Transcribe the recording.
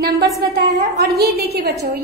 Numbers बताया है। और ये देखिए बच्चों,